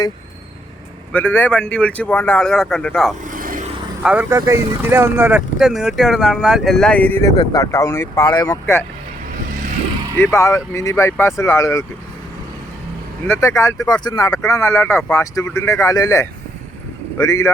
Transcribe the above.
വെറുതെ വണ്ടി വിളിച്ച് പോകേണ്ട ആളുകളൊക്കെ ഉണ്ട് കേട്ടോ. അവർക്കൊക്കെ ഇതിലെ ഒന്നൊരൊറ്റ നീട്ടിയോടെ നടന്നാൽ എല്ലാ ഏരിയയിലേക്കും എത്താം. ടൗൺ, ഈ പാളയമൊക്കെ ഈ മിനി ബൈപ്പാസുള്ള ആളുകൾക്ക് ഇന്നത്തെ കാലത്ത് കുറച്ച് നടക്കണം നല്ല കേട്ടോ. ഫാസ്റ്റ് ഫുഡിന്റെ കാലമല്ലേ. 1 കിലോ.